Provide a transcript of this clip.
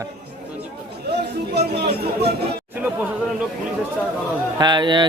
হ্যাঁ।